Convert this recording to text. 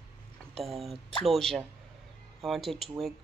the closure. I wanted to work.